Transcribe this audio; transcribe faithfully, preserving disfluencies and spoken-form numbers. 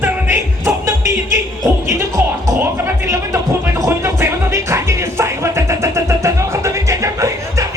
แต่วันนี้สมนึกดียิ่งคู่กินจะขอดขอกันมาทีแล้วไม่ต้องพูดไม่ต้องคุยไม่ต้องเสียไม่ต้องนี้ขายจะใส่มาจะจะจะจะจะจะจะจะจะจะจะ